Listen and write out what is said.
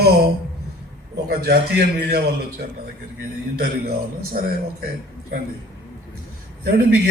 ఒక జాతీయ మీడియా వాళ్ళు వచ్చారు నా దగ్గరికి, ఇంటర్వ్యూ కావాలి. సరే ఓకే రండి. ఏమంటే మీకు.